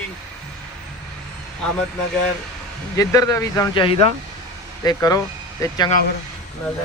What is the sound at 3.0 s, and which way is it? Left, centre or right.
A man's voice, centre.